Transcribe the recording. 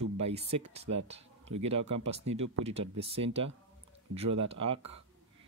To bisect that, we get our compass needle, put it at the center, draw that arc.